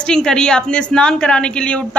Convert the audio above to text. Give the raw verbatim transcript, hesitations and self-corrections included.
करी, आपने स्नान कराने के लिए।